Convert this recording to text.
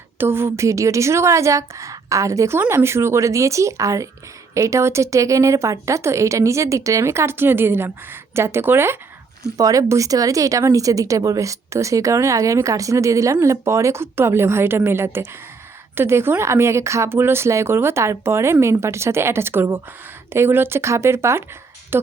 তো ভিডিওটি শুরু করা যাক। আর দেখুন, আমি শুরু করে দিয়েছি। আর এইটা হচ্ছে টেকেনের পার্টটা। তো এইটা নিচের দিকটায় আমি কাটচিহ্ন দিয়ে দিলাম, যাতে করে পরে বুঝতে পারি যে এটা আমার নিচের দিকটায় পড়বে। তো সেই কারণে আগে আমি কাটচিহ্ন দিয়ে দিলাম, নাহলে পরে খুব প্রবলেম হয় এটা মেলাতে। তো দেখুন, আমি আগে খাপগুলো সেলাই করব, তারপরে মেন পার্টের সাথে অ্যাটাচ করব। তো এগুলো হচ্ছে খাপের পার্ট। তো।